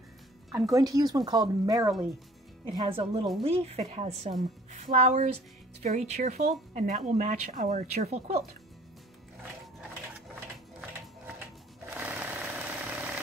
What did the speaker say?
I'm going to use one called Merrily. It has a little leaf, it has some flowers, it's very cheerful, and that will match our cheerful quilt.